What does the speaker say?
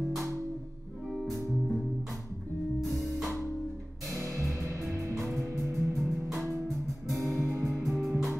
(no speech)